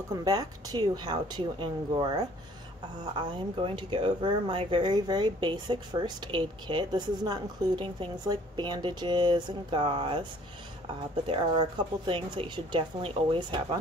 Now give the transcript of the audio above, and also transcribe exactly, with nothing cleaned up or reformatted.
Welcome back to How to Angora. Uh, I'm going to go over my very, very basic first aid kit. This is not including things like bandages and gauze, uh, but there are a couple things that you should definitely always have on.